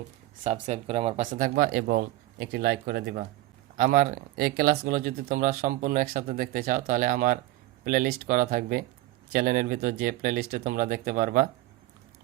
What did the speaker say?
Subscribe করে আমার পাশে থাকবা এবং একটি লাইক করে দিবা। আমার এই ক্লাসগুলো যদি তোমরা সম্পূর্ণ একসাথে দেখতে চাও, তাহলে আমার প্লেলিস্ট করা থাকবে চ্যানেলের ভিতর, যে প্লেলিস্টে তোমরা দেখতে পারবা।